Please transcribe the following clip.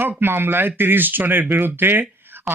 মামলায় 30 জনের বিরুদ্ধে।